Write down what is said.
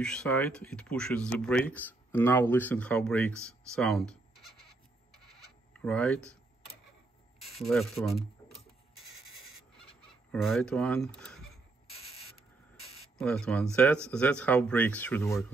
Each side it pushes the brakes. And now listen how brakes sound. Right, left one, right one, left one. That's how brakes should work.